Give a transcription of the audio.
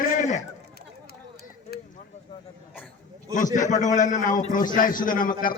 ಕುಸ್ತಿ ಪಟುಗಳನ್ನು ನಾವು ಪ್ರೋತ್ಸಾಹಿಸುವುದು ನಮ್ಮ.